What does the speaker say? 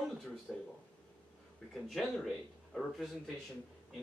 The truth table, we can generate a representation in